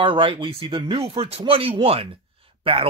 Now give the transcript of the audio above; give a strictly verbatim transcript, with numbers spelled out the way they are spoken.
Right, we see the new for twenty-one Battle.